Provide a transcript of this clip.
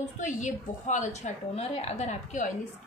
दोस्तों ये बहुत अच्छा टोनर है अगर आपकी ऑयली।